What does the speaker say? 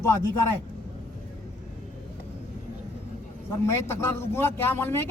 तो अधिकार है सर, मैं तकरार दूंगा. क्या मालूम है?